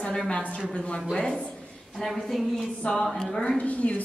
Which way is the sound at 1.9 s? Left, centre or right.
Centre.